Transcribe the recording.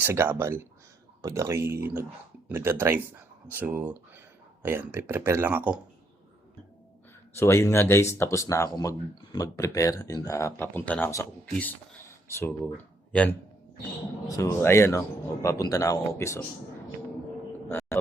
Sagabal pag ako'y nagda-drive. So, ayan, prepare lang ako. So, ayun nga guys, tapos na ako mag-prepare and papunta na ako sa office. So, yan. So, ayan oh, papunta na ako office oh.